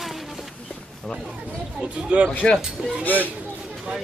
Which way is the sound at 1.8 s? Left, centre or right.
Centre.